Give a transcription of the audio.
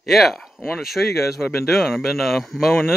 Yeah, I want to show you guys what I've been doing. I've been mowing